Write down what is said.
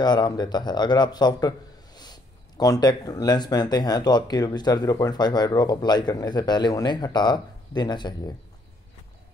आराम देता है। अगर आप soft contact lens पहनते हैं तो आपकी Rubistar 0.5 आई ड्रॉप अप्लाई करने से पहले उन्हें हटा देना चाहिए।